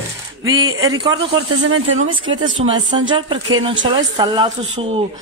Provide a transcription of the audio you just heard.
Vi ricordo cortesemente, non mi scrivete su Messenger perché non ce l'ho installato su.